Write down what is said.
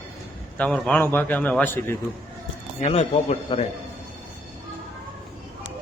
તમારું ભાણું બાકી અમે વાસી લીધું, એનોય પોપટ કરે.